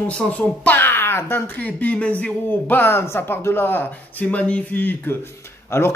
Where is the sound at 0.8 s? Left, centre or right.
Left.